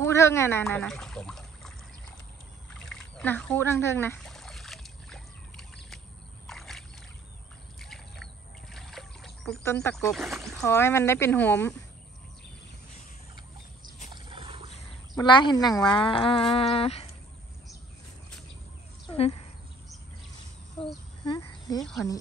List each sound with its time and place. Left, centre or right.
0.0 s speech: centre
2.7 s a sound: centre
6.4 s rowboat: centre
7.8 s bird: centre
8.7 s speech: centre
14.1 s a sound: centre
15.1 s speech: centre
19.0 s a sound: centre
20.8 s speech: centre